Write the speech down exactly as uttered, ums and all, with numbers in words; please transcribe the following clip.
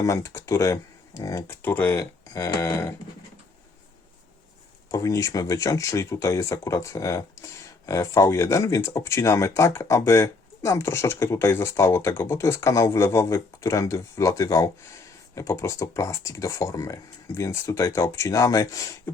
Element, który, który e, powinniśmy wyciąć, czyli tutaj jest akurat e, V jeden, więc obcinamy tak, aby nam troszeczkę tutaj zostało tego, bo to jest kanał wlewowy, którędy wlatywał po prostu plastik do formy, więc tutaj to obcinamy.